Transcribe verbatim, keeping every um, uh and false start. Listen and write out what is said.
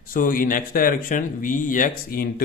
So in x direction V X into